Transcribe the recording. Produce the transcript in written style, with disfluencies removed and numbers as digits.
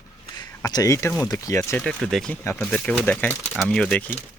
আচ্ছা, এইটার মধ্যে কি আছে এটা একটু দেখি, আপনাদেরকেও দেখাই, আমিও দেখি।